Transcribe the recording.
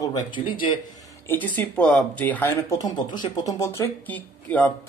করবো অ্যাকচুয়ালি যে এইচএসসি যে হায়ামের প্রথম পত্র, সেই প্রথম পত্রে কি